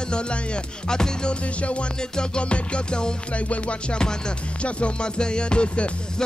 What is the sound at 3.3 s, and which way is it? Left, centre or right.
Music, left.